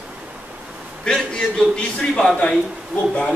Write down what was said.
फिर ये जो तीसरी बात आई वो।